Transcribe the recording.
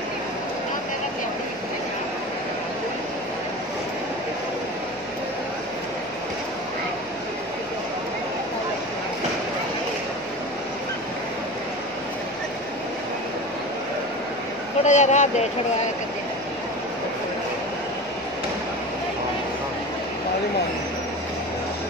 تھوڑا جیہا راہ دے چھوڑو، آ کدے۔